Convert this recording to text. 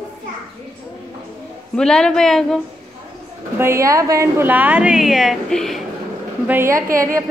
बुला लो भैया को। भैया बहन बुला रही है, भैया कह रही है।